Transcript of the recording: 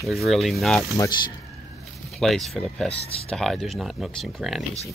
There's really not much place for the pests to hide. There's not nooks and crannies and